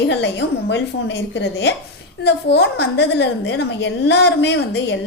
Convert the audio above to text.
கைகள்லையும் mobile phone இருக்கிறது. இந்த phone வந்ததுலேருந்து நம்ம எல்லாருமே வந்து.